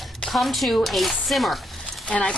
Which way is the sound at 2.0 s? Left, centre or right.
Left.